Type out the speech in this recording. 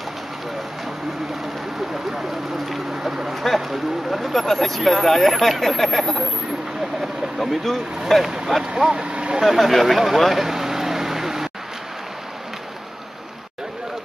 Surtout quand t'as ça qui passe derrière. Non mais deux. Bah trois. T'es venu avec moi.